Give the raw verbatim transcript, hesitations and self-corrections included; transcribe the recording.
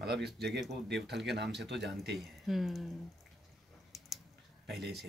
मतलब इस जगह को देवथल के नाम से तो जानते ही हैं पहले से।